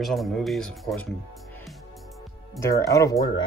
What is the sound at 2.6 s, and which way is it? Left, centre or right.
Speech, centre.